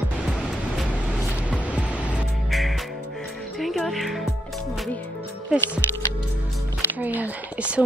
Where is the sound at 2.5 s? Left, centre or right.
Centre.